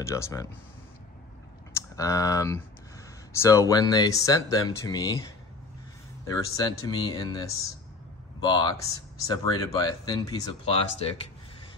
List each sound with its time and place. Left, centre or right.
0.0 s speech: centre
1.7 s speech: centre
6.2 s speech: centre